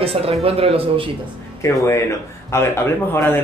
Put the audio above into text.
Es el reencuentro de los cebollitas. Qué bueno. A ver, hablemos ahora de